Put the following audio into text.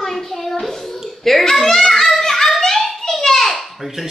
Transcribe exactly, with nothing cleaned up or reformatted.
There's I'm, I'm, I'm tasting it. Are you tasting?